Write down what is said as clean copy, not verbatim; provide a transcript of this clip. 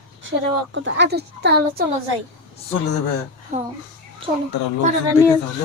সেটা কথা। আচ্ছা তাহলে চলো যাই। চলে যাবে? হ্যাঁ চলো। তারা লোকজন দেখে পাটাটা নিয়ে। যাও।